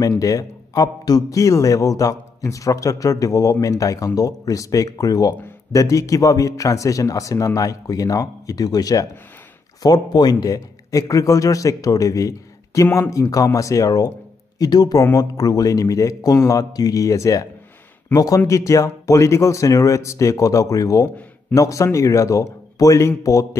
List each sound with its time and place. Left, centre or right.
0.0 s speech: left
18.1 s speech: left
18.5 s speech: left